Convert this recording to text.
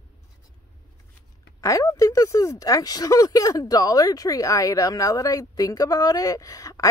I don't think this is actually a Dollar Tree item now that I think about it.